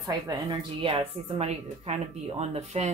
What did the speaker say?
Type of energy. Yeah, I see somebody could kind of be on the fence.